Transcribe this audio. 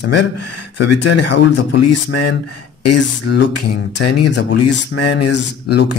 مستمر، فبالتالي هقول the policeman is looking. تاني، the policeman is looking.